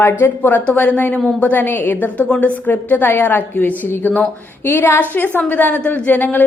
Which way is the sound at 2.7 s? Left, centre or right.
Left.